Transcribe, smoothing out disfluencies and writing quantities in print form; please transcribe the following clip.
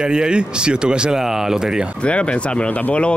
¿Qué haríais si os tocase la lotería? Tendría que pensármelo, tampoco luego.